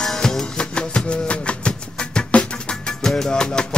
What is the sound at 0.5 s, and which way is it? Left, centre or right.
Music, left.